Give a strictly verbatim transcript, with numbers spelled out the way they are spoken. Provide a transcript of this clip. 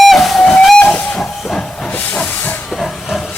(no speech)